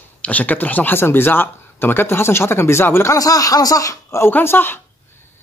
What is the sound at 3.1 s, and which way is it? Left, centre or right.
Speech, left.